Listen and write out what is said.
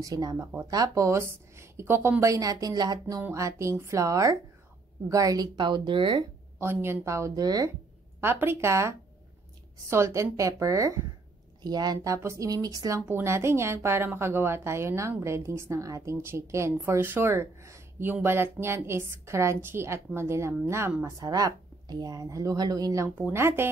Sinama ko. Tapos, i-combine natin lahat ng ating flour, garlic powder, onion powder, paprika, salt and pepper. Ayan. Tapos, imimix lang po natin yan para makagawa tayo ng breadings ng ating chicken. For sure, yung balat niyan is crunchy at malilamnam. Masarap. Ayan. Halu-haluin lang po natin.